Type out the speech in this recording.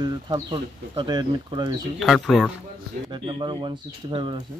Third floor, তাতে admit কৰা গৈছিল। Third floor. Bed number 165ত আছিল।